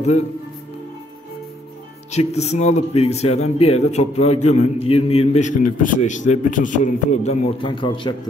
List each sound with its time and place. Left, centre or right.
2.0 s a man's voice: left